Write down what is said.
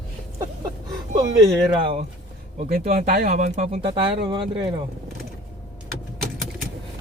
Pambihira oh. Magkwentuhan tayo habang papunta tayo ro, mga Andre, no?